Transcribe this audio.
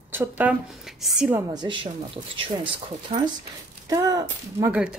ცოტა სილამაზე შევმატოთ ჩვენს ქოთანს და მაგალითად.